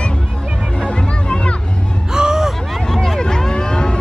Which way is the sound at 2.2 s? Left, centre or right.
Right.